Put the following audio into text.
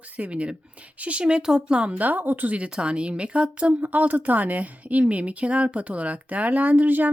Sevinirim. Şişime toplamda 37 tane ilmek attım. 6 tane ilmeğimi kenar patı olarak değerlendireceğim.